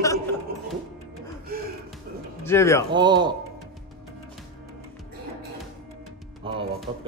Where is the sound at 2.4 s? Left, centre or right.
Centre.